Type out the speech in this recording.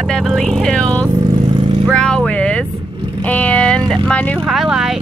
Beverly Hills Brow Wiz, and my new highlight.